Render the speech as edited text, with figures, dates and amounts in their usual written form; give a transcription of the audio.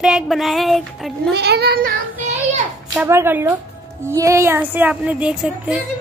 Track बनाया है एक, मेरा नाम पे है ये। सब्र कर लो। ये यहाँ से आपने देख सकते हैं।